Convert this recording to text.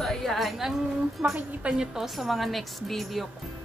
So, ayan, ang makikita nyo to sa mga next video ko.